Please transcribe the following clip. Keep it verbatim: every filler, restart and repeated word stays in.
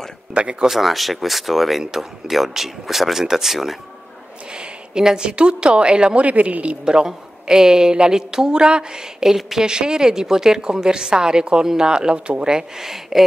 Da che cosa nasce questo evento di oggi, questa presentazione? Innanzitutto è l'amore per il libro, è la lettura e il piacere di poter conversare con l'autore.